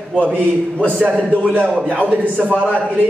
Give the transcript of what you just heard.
وبمؤسسات الدولة وبعودة السفارات إليها.